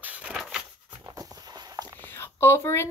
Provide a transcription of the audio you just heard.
Over in